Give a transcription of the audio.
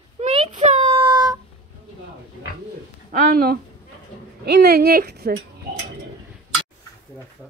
Mico! Áno. Iné nechce.